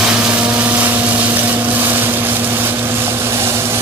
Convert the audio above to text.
(no speech)